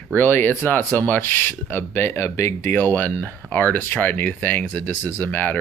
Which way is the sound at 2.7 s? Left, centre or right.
Left.